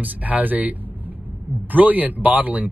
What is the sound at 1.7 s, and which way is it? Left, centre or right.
Speech, right.